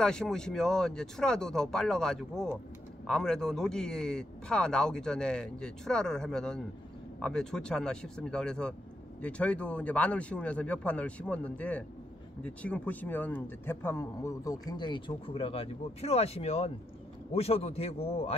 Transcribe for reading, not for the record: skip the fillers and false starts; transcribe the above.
심으시면 이제 출하도 더 빨라 가지고 아무래도 노지 파 나오기 전에 이제 출하를 하면은 아무래도 좋지 않나 싶습니다. 그래서 이제 저희도 이제 마늘 심으면서 몇 판을 심었는데 이제 지금 보시면 이제 대파도 굉장히 좋고 그래가지고 필요하시면 오셔도 되고.